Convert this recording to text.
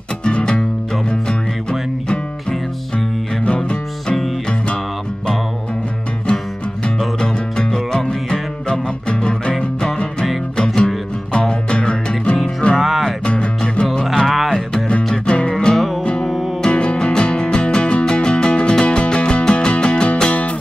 Double free when you can't see, and all you see is my balls. A double tickle on the end of my pickle ain't gonna make up shit. All better lick me dry, better tickle high, better tickle low.